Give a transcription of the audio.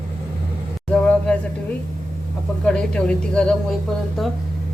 जवळा फ्रायसाठी आपण कढई ठेवली, ती गरम होईपर्यंत.